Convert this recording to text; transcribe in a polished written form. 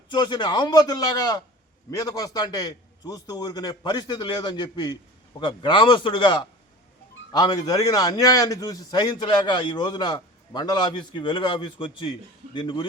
చూసిన ఆంబోతుల్లాగా మీదకు వస్తా అంటే చూస్తూ ఊరుకునే పరిస్థితి లేదని చెప్పి ఒక గ్రామస్తుడిగా ఆమెకు జరిగిన అన్యాయాన్ని చూసి సహించలేక ఈ రోజున మండల ఆఫీస్కి, వెలుగు ఆఫీస్కి వచ్చి దీని గురించి.